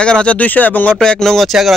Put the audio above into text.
11,200 এবং অটো 1 নং হচ্ছে 11।